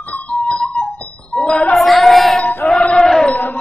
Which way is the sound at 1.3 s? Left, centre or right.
Left.